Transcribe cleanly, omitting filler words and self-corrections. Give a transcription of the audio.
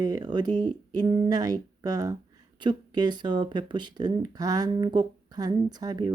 어디 있나이까? 주께서 베푸시던 간곡한 자비와.